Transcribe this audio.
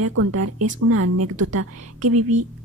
Voy a contar es una anécdota que viví.